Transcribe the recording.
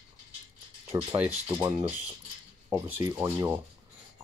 to replace the one that's obviously on your